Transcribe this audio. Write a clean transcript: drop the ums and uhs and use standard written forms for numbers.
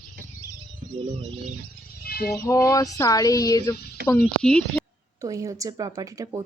बहुत सारे ये जो पंखी। তো এই হচ্ছে প্রপার্টিটা।